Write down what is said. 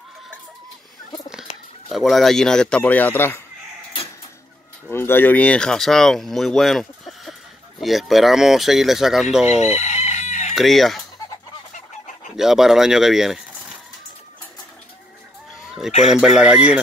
Está con la gallina que está por allá atrás. Un gallo bien enjazado, muy bueno. Y esperamos seguirle sacando crías ya para el año que viene. Ahí pueden ver la gallina.